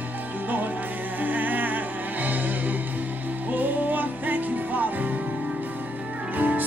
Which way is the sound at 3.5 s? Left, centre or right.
Right.